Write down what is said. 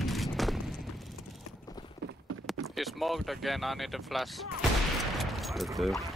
He smoked again, I need a flash. Okay.